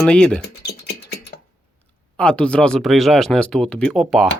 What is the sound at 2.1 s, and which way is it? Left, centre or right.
Speech, centre.